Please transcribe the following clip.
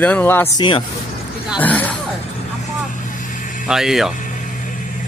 Olhando lá assim, ó. Aí, ó.